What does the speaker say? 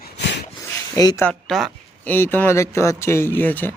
এই তারটা এই তোমরা দেখতে পাচ্ছ এই গিয়েছে।